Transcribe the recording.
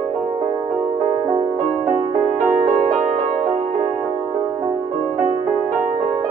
(no speech)